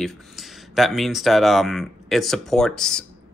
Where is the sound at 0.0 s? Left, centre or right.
Centre.